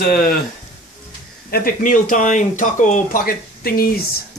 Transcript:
Epic mealtime taco pocket thingies.